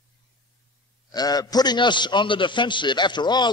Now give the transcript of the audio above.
Putting us on the defensive. After all